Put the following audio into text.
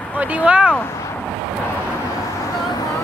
Oh, di wow.